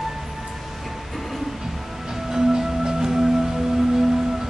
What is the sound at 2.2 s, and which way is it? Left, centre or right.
Music, centre.